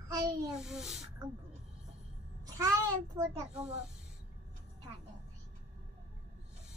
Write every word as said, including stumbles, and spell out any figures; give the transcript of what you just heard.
খাই।